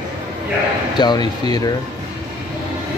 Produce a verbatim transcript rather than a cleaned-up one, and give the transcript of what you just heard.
Downey Theater.